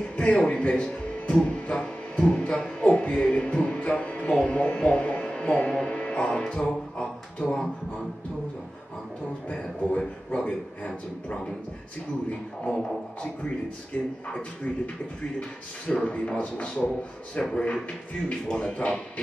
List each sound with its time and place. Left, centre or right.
0.2 s music: left
9.5 s a sound: left
13.9 s speech: left
15.9 s speech: left
18.7 s speech: left